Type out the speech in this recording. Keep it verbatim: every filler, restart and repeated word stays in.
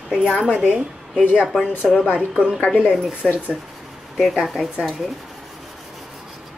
तर यामध्ये हे जे आपण सगळं बारीक करून काढलेलं आहे मिक्सरचं ते टाकायचं आहे.